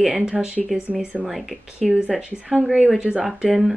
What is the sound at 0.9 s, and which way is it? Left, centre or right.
Speech, right.